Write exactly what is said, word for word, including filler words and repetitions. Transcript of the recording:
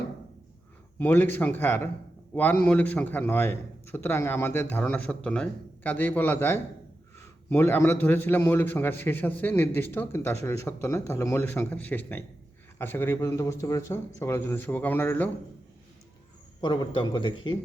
মৌলিক সংখ্যার ওয়ান মৌলিক সংখ্যা নয়, সুতরাং আমাদের ধারণা সত্য নয়। কাজেই বলা যায় মৌলিক, আমরা ধরেছিলাম মৌলিক সংখ্যার শেষ আছে নির্দিষ্ট, কিন্তু আসলে সত্য নয়, তাহলে মৌলিক সংখ্যার শেষ নাই। আশা করি এই পর্যন্ত বুঝতে পেরেছ। সকলের জন্য শুভকামনা রইল। পরবর্তী অঙ্ক দেখি।